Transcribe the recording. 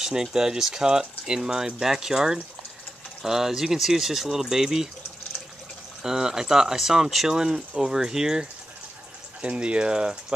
Snake that I just caught in my backyard. As you can see, it's just a little baby. I thought I saw him chilling over here in the.